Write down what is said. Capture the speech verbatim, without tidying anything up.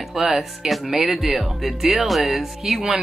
Plus, he has made a deal. The deal is he wanted